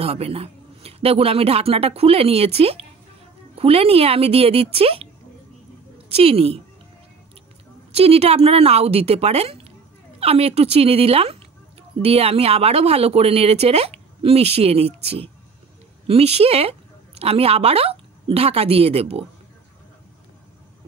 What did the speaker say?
হবে না। দেখুন, আমি ঢাকনাটা খুলে নিয়েছি। খুলে নিয়ে আমি দিয়ে দিচ্ছি চিনি। চিনিটা আপনারা নাও দিতে পারেন, আমি একটু চিনি দিলাম। দিয়ে আমি আবারও ভালো করে নেড়ে চেড়ে মিশিয়ে নিচ্ছি। মিশিয়ে আমি আবারও ঢাকা দিয়ে দেব।